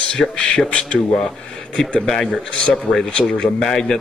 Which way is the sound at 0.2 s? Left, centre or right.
Left.